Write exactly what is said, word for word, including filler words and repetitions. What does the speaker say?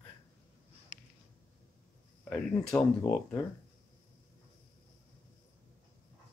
I didn't tell him to go up there.